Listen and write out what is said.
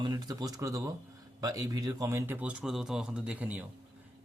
কমিউনিটিতে পোস্ট করে দেবো বা এই ভিডিওর কমেন্টে পোস্ট করে দেবো, তোমরা ওখান থেকে দেখে নিও।